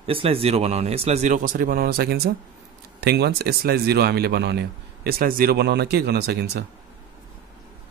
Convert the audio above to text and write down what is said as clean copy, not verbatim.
यसलाई जिरो बनाउने। यसलाई जिरो कसरी बनाउन सकिन्छ? Think once. यसलाई जिरो हामीले बनाउने हो। यसलाई जिरो बनाउन के गर्न सकिन्छ?